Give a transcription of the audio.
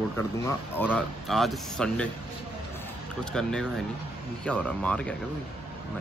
कर दूंगा। और आज संडे, कुछ करने का है नहीं। ये क्या हो रहा है, मार गया क्या कोई?